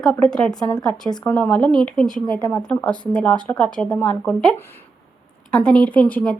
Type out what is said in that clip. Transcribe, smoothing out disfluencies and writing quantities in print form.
అప్పుడు థ్రెడ్స్ అనేది కట్ చేసుకోవడం వల్ల నీట్ ఫినిషింగ్ అయితే మాత్రం వస్తుంది. లాస్ట్లో కట్ చేద్దాం అనుకుంటే అంత నీట్ ఫినిషింగ్ అయితే.